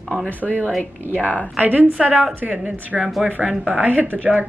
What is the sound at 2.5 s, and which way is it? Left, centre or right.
Speech, right.